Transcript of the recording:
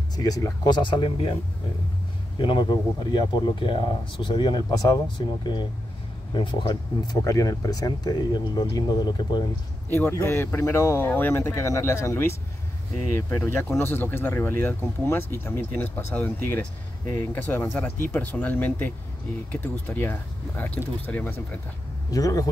Así que si las cosas salen bien, yo no me preocuparía por lo que ha sucedido en el pasado, sino que me enfocaría en el presente y en lo lindo de lo que puede venir. Igor, primero obviamente hay que ganarle a San Luis, pero ya conoces lo que es la rivalidad con Pumas y también tienes pasado en Tigres. En caso de avanzar, a ti personalmente, ¿qué te gustaría, a quién te gustaría más enfrentar? Yo creo que